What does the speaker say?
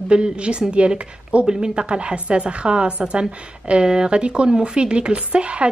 بالجسم ديالك أو بالمنطقة الحساسة خاصة. غادي يكون مفيد لك للصحة.